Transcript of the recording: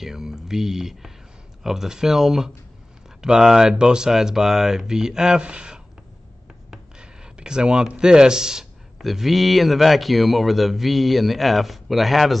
V of the film. Divide both sides by VF, because I want this, the V in the vacuum over the V in the F. What I have is